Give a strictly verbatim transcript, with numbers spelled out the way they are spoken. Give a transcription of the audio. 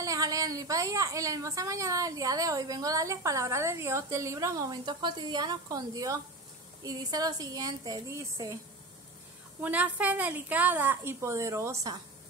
Les habla Padilla. En la hermosa mañana del día de hoy vengo a darles palabra de Dios del libro Momentos Cotidianos con Dios. Y dice lo siguiente, dice: una fe delicada y poderosa.